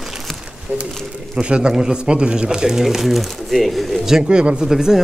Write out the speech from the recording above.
Proszę jednak może od spodu wziąć, żeby się nie robiło. Dzięki, dzięki. Dziękuję bardzo, do widzenia.